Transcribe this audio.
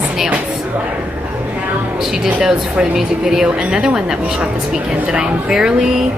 Nails. She did those for the music video. Another one that we shot this weekend that I am barely